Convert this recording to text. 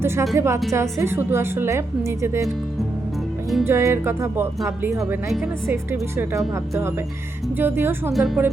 তো সাথে বাচ্চা আছে, শুধু আসলে নিজেদের এনজয়ের কথা ভাবলেই হবে না, এখানে সেফটির বিষয়টাও ভাবতে হবে। যদিও সন্ধ্যার পরে।